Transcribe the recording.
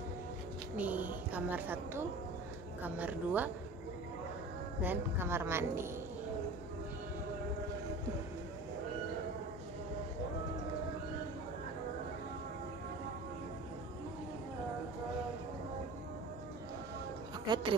Nih, kamar 1, kamar 2, dan kamar mandi. Oke, terima.